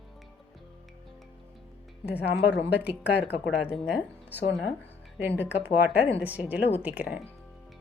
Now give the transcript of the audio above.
இந்த சாம்பார் ரொம்ப திக்காக இருக்கக்கூடாதுங்க. ஸோ நான் 2 கப் வாட்டர் இந்த ஸ்டேஜில் ஊற்றிக்கிறேன்.